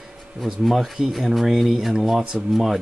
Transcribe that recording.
It was mucky and rainy and lots of mud.